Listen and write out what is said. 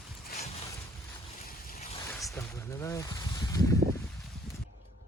Ось так виглядає.